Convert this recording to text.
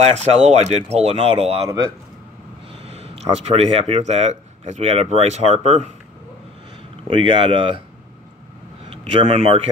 Last cello, I did pull an auto out of it. I was pretty happy with that. As we got a Bryce Harper. We got a German Marquez.